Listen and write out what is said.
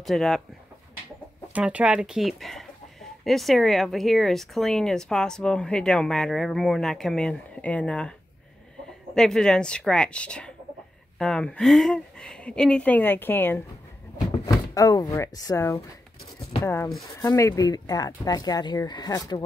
It up. I try to keep this area over here as clean as possible. It don't matter. Every morning I come in and they've done scratched anything they can over it. So I may be back out here after.